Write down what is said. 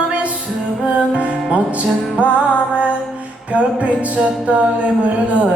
있으면 멋진 밤에 별빛의 떨림을 더해.